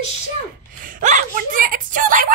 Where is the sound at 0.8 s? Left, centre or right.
Right.